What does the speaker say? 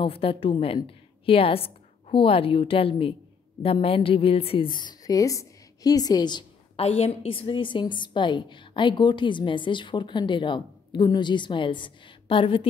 Of the two men. He asks, "Who are you? Tell me." The man reveals his face. He says, "I am Iswari Singh's spy. I got his message for Khanderao." Gunuji smiles. Parvati.